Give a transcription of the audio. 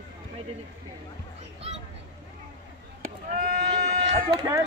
Quite an experience. That's okay.